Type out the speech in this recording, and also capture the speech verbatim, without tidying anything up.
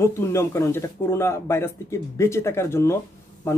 নতুন নিয়মকানুন, যেটা করোনা ভাইরাস থেকে বেঁচে থাকার জন্য।